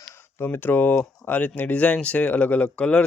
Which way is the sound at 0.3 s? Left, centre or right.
Left.